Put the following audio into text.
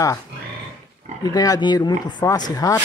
E ganhar dinheiro muito fácil e rápido.